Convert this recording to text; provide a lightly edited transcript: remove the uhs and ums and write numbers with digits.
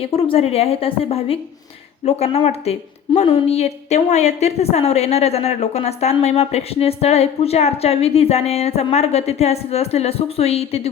एकरूप झालेली आहेत असे भाविक लोकांना वाटते. म्हणून तेव्हा या तीर्थस्थानावर येणाऱ्या जाणाऱ्या लोकांना स्थान महिमा, प्रेक्षणीय स्थळे, पूजा अर्चा विधी, जाण्या येण्याचा मार्ग, तेथे असलेल्या सुखसोयी इत्यादी.